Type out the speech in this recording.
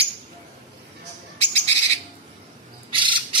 (no speech)